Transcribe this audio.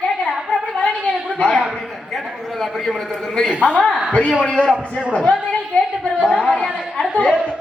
கேட்கல. அப்புறம் எப்படி வர நீங்க எனக்கு கொடுப்பீங்க? அப்படின்னு கேட்டு கொடுக்குறதா பெரிய மனிதர் தன்மை? ஆமா. பெரிய மனிதர் அப்படி செய்யக்கூடாது. குழந்தைகள் கேட்டு பெறுவதுதான் மரியாதை. அடுத்து. கேட்டு.